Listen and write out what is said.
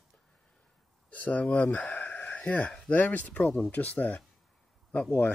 So yeah, there is the problem, just there. That wire.